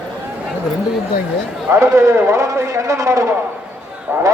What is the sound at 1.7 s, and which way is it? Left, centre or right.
Speech, right.